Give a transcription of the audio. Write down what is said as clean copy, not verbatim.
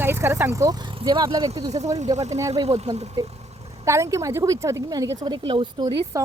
काहीच खरं सांगतो, जेव्हा आपला व्यक्ती दुसऱ्यासोबत व्हिडिओ करते ना यार भाई, बहुत मन दुखते. कारण की माझी खूप इच्छा होती की मी अनिकेतसोबत एक love story song.